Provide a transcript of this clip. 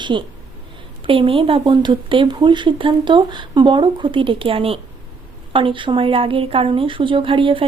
প্রেমে বা বন্ধুত্বে ভুল সিদ্ধান্ত বড় ক্ষতি ডেকে আনে। অনেক সময় রাগের কারণে সুযোগ হারিয়ে ফেলে।